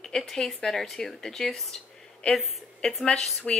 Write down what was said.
It tastes better too. The juiced it's much sweeter.